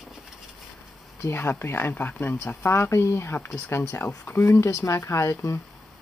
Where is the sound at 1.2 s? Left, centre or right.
Left.